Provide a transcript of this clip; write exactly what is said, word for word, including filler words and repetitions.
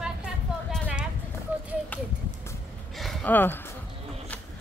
My cat fell down. I have to go take it. Oh.